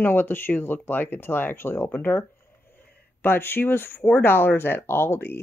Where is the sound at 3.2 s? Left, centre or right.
Left.